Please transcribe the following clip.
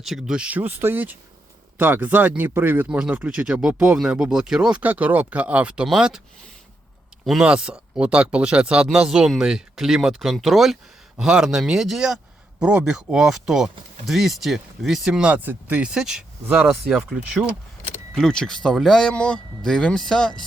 Датчик дощу стоїть. Так, задній привід можна включити або повний, або блокировка, коробка автомат. У нас отак виходить однозонний клімат-контроль, гарна медіа. Пробіг у авто 218 тисяч. Зараз я включу. Ключик вставляємо, дивимося.